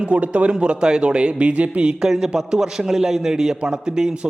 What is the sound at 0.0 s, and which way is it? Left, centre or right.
A man's voice, right.